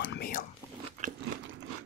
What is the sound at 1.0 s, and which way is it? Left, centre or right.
Biting, right.